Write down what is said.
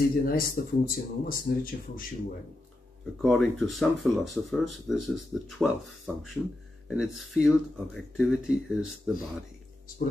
11-та функция на ума се нарича фалшиво его. According to some philosophers, this is the 12th function, and its field of activity is the body. Според